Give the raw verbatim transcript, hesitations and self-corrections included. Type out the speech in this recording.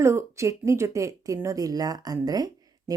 ಚಟ್ನಿ ಜೊತೆ ತಿನ್ನೋದಿಲ್ಲ ಅಂದರೆ.